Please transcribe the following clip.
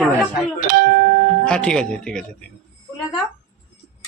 হ্যাঁ, ঠিক আছে, ঠিক আছে, ঠিক আছে। খুলে দাও।